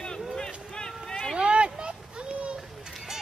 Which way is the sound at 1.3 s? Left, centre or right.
Right.